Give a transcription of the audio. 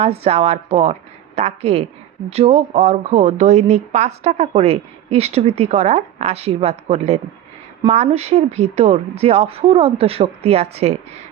মাস যাওয়ার পর তাকে যোগ অর্ঘ্য দৈনিক 5 টাকা করে ইষ্টভীতি করার আশীর্বাদ করলেন। মানুষের ভিতর যে অফুরন্ত শক্তি আছে,